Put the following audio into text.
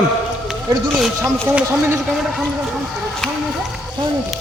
একটু দূরে, সামনে ক্যামেরা, সামনে নিয়ে এসো, ক্যামেরা সামনে, সামনে, সামনে এসো, সামনে এসো।